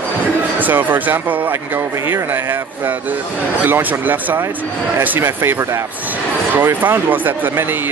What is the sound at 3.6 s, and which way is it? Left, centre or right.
Speech, right.